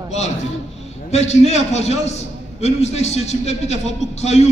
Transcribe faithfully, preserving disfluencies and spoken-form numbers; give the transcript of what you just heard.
Vardır. Peki ne yapacağız? Önümüzdeki seçimde bir defa bu kayyum.